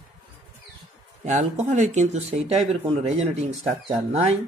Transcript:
অ্যালকোহলের কিন্তু সেই টাইপের কোনো রেজোনেটিং স্ট্রাকচার নাই।